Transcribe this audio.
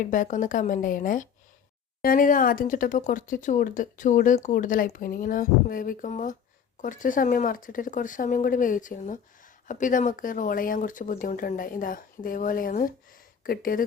Feedback ഒന്ന് comment ചെയ്യണേ. ഞാനിത് ആദ്യം ചുട്ടപ്പോൾ കുറച്ച് ചൂട് കൂടുതലായിപ്പോയി. ഇങ്ങനെ വേവിക്കുമ്പോൾ കുറച്ച് സമയം മറിച്ചിട്ടിട്ട് കുറച്ച് സമയം കൂടി വേവിച്ചിരുന്നു. അപ്പോൾ ഇത് നമുക്ക് റോൾ ചെയ്യാൻ കുറച്ച് ബുദ്ധിമുട്ടുണ്ടായി. ഇതാ ഇതേപോലെയാണ് കിട്ടിയത്.